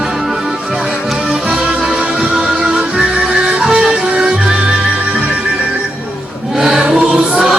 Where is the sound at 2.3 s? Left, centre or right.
Centre.